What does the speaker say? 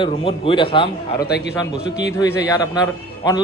ৰুমত গৈ দেখাম আৰু তাই কিছুমান বস্তু কিনি থৈছে ইয়াত আপোনাৰ।